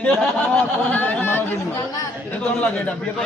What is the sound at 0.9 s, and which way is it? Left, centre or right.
Speech, left.